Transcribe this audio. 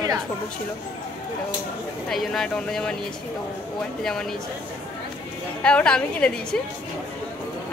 ছোটো ছিল, তো তাই জন্য একটা অন্য জামা নিয়েছি। তো ও একটা জামা নিয়েছে। হ্যাঁ, ওটা আমি কিনে দিয়েছি।